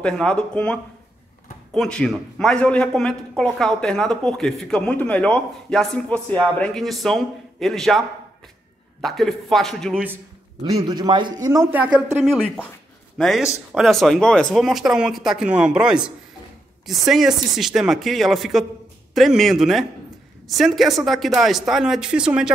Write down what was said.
Alternado com uma contínua. Mas eu lhe recomendo colocar alternada porque fica muito melhor e assim que você abre a ignição, ele já dá aquele facho de luz lindo demais e não tem aquele tremelico, não é isso? Olha só, igual essa. Eu vou mostrar uma que está aqui no Ambrose, que sem esse sistema aqui, ela fica tremendo, né? Sendo que essa daqui da Stallion é dificilmente